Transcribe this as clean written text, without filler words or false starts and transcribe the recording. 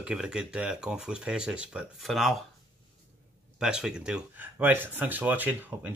Give it a good going through his paces. But for now, best we can do. Right, thanks for watching. Hope you